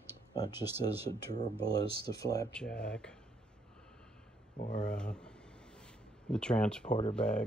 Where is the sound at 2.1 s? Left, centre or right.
Centre.